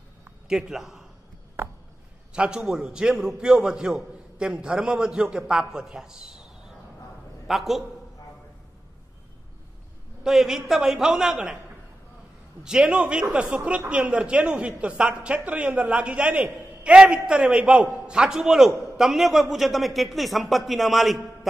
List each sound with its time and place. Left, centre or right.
0.5 s a man's voice: centre
1.6 s a sound: right
2.3 s a man's voice: centre
10.2 s a man's voice: centre
12.8 s a man's voice: centre